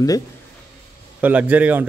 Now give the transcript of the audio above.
ఉంది. సో లగ్జరీగా ఉంటుంది.